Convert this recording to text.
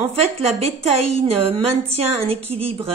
En fait, la bétaïne maintient un équilibre